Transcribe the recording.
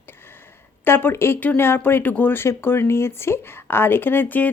তারপর একটু নেওয়ার পর একটু গোল শেপ করে নিয়েছি। আর এখানে যে